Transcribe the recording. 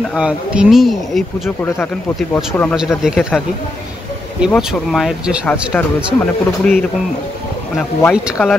তিনি এই পুজো করে থাকেন প্রতি বছর, আমরা যেটা দেখে থাকি। এবছর মায়ের যে সাজটা রয়েছে মানে পুরোপুরি এরকম মানে হোয়াইট কালার।